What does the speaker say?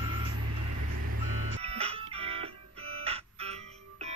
(no speech)